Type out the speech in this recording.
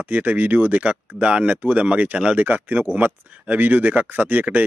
සතියට වීඩියෝ දෙකක් දාන්න නැතුව දැන් මගේ channel දෙකක් තියෙන කොහොමත් වීඩියෝ දෙකක් සතියකට.